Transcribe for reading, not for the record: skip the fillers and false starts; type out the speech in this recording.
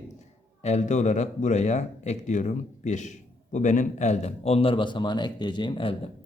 Elde olarak buraya ekliyorum 1. Bu benim eldem. Onlar basamağına ekleyeceğim eldem.